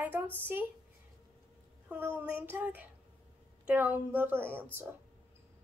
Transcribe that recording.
I don't see her little name tag, then I'll never answer.